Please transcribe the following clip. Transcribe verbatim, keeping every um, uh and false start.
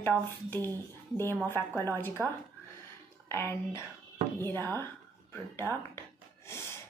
Of the name of Aqualogica and ये रहा product.